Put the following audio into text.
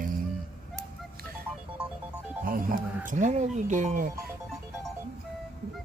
あ、まあ、必ず電話。